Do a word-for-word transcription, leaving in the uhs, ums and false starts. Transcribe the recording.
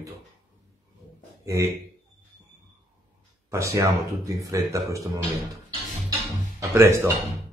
E passiamo tutti in fretta a questo momento. A presto!